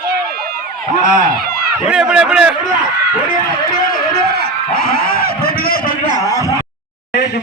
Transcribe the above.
எப்படி எப்படி எப்படி? ஓடியா, ஓடியா, ஓடியா. ஆஹா, போட்டுதான், போட்டுதான். ஆஹா.